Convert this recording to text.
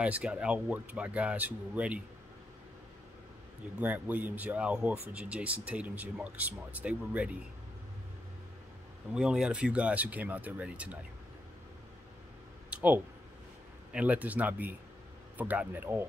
Guys got outworked by guys who were ready. Your Grant Williams, your Al Horford, your Jayson Tatum's, your Marcus Smarts. They were ready. And we only had a few guys who came out there ready tonight. Oh, and let this not be forgotten at all.